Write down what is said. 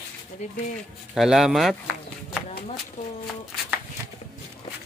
Bebe. Salamat. Salamat po.